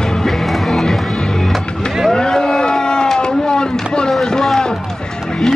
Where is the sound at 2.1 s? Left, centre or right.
Centre.